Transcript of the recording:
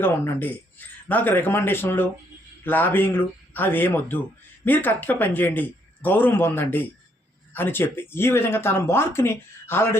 ఉండండి, నాకు రికమెండేషన్లు, లాబింగ్లు అవి ఏమొద్దు, మీరు కరెక్ట్గా పనిచేయండి, గౌరవం పొందండి అని చెప్పి ఈ విధంగా తన మార్క్ని ఆల్రెడీ.